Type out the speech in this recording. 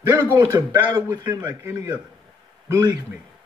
They were going to battle with him like any other. Believe me.